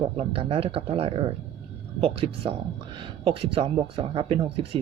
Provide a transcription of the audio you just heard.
วกรวมกันได้เท่ากับเท่าไหร่เอ่ย 62 62บวก2ครับเป็น